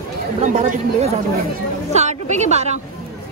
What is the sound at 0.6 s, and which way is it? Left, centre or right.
A woman's voice, right.